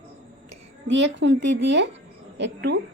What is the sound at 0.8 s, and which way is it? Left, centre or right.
A woman's voice, right.